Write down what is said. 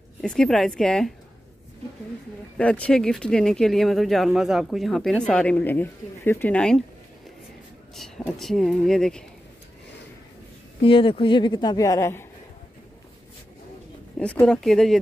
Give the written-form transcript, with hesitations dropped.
इसकी प्राइस क्या है? तो अच्छे गिफ्ट देने के लिए मतलब जानमाज आपको यहाँ पे ना सारे मिलेंगे। 59 अच्छे हैं। ये देखिए, ये देखो, ये भी कितना प्यारा है। इसको रख के इधर ये।